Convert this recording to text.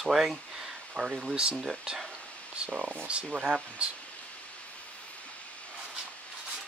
Way. I've already loosened it, so we'll see what happens.